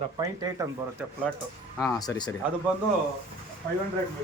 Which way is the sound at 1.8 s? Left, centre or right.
Centre.